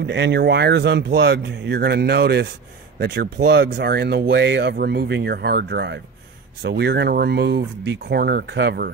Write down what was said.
And your wires unplugged, you're going to notice that your plugs are in the way of removing your hard drive. So we are going to remove the corner cover.